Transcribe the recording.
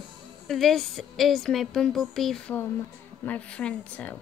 This is my bumblebee from my friend's house.